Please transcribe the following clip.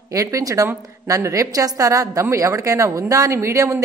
ఏడ్పించడం, నన్ను రేప్ చేస్తారా, దమ్ము ఎవరికైనా ఉందా అని మీడియా ముందే.